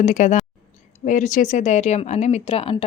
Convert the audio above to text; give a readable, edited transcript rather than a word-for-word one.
కదా. వేరు చేసే ధైర్యం అని మిత్ర అంటాడు.